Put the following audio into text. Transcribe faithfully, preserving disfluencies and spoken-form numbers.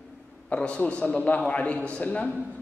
الرسول صلى الله عليه وسلم.